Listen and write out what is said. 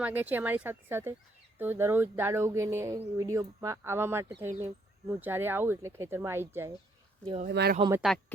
માગે છે અમારી સાથે સાથે. તો દરરોજ દાડો ઉગીને વિડીયોમાં આવવા માટે થઈને હું જ્યારે આવું એટલે ખેતરમાં આવી જ જાય. જો હવે મારા હોમ.